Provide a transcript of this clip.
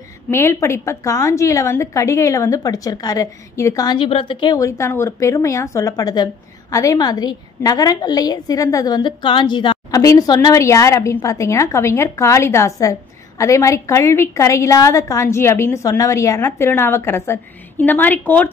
மேல் படிப்பை காஞ்சியில் வந்து கடிகையில் வந்து படிச்சிருக்காரு. இது காஞ்சிபுரத்துக்கே உரித்தான ஒரு பெருமையாக சொல்லப்படுது. அதே மாதிரி நகரங்கள்லேயே சிறந்தது வந்து காஞ்சி தான் அப்படின்னு சொன்னவர் யார் அப்படின்னு பார்த்தீங்கன்னா கவிஞர் காளிதாசர். அதே மாதிரி கல்வி கரையில்லாத காஞ்சி அப்படின்னு சொன்னவர் யாருன்னா திருநாவுக்கரசர். இந்த மாதிரி கோட்ஸ்.